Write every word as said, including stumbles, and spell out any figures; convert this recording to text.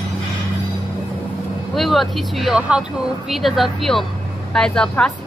We will teach you how to feed the film by the plastic.